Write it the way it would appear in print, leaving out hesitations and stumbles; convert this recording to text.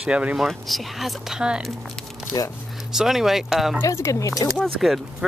She have any more? She has a ton. Yeah. So anyway, it was a good meeting. It was good.